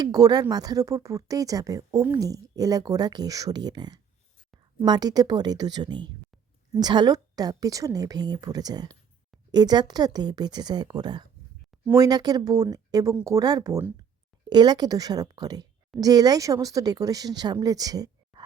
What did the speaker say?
গোড়ার মাথার ওপর পড়তেই যাবে, অমনি এলা গোড়াকে সরিয়ে নেয়। মাটিতে পড়ে দুজনেই। ঝালরটা পেছনে ভেঙে পড়ে যায়। এ যাত্রাতে বেঁচে যায় গোড়া। মৈনাকের বোন এবং গোড়ার বোন এলাকে দোষারোপ করে যে এলাই সমস্ত ডেকোরেশন সামলেছে।